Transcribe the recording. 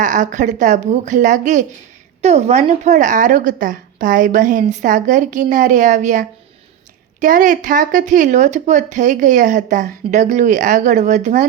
આખડતા ભૂખ લાગે તો વનફળ આરોગતા. ભાઈ બહેન સાગર કિનારે આવ્યા ત્યારે થાકથી લોથપોથ થઈ ગયા હતા. ડગલુંય આગળ વધવાનું.